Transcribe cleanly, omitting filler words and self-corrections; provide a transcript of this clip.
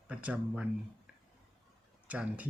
ประจำวันจันทร์ที่